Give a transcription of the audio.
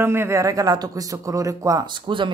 Mi aveva regalato questo colore qua, scusami.